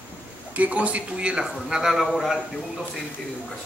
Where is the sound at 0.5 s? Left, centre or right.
Right; by 2.4 s centre.